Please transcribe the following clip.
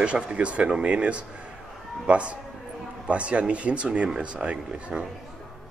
Gesellschaftliches Phänomen ist, was ja nicht hinzunehmen ist eigentlich. Ja.